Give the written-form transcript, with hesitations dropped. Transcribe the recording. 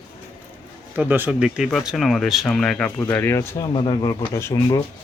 তো দর্শক দেখতেই পাচ্ছেন আমাদের সামনে এক আপু দাঁড়িয়ে আছে, আমরা তার গল্পটা শুনবো।